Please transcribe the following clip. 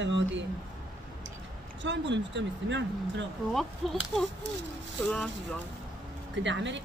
어디 처음 본 음식점 있으면 들어가. 그거? 대단하시다. 근데 아메리카.